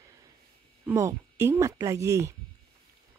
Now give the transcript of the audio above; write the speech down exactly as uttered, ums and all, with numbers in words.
Một. Yến mạch là gì?